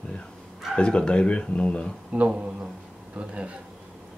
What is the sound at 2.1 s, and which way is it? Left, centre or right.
Speech, right.